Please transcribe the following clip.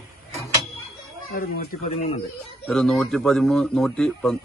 ഒരു 113 ഉണ്ട്. ഒരു 113.